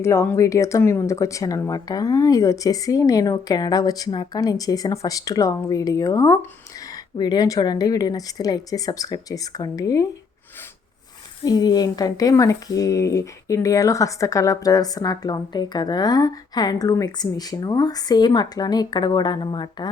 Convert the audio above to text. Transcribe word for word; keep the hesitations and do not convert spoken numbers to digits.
Long వీడియోతో మీ ముందుకు వచ్చాను అనమాట. ఇది వచ్చేసి నేను కెనడా వచ్చినాక నేను చేసిన first long video. వీడియోని చూడండి, వీడియో నచ్చితే లైక్ చేసి సబ్స్క్రైబ్ చేసుకోండి. ఇది ఏంటంటే మనకి ఇండియాలో హస్తకళ ప్రదర్శన అట్లా ఉంటాయి కదా, handloom exhibition, same అట్లానే ఇక్కడ కూడా అనమాట.